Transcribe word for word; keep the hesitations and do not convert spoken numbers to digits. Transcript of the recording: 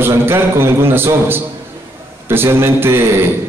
Arrancar con algunas obras, especialmente.